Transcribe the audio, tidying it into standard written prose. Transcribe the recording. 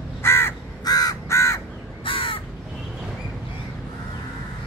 (no speech)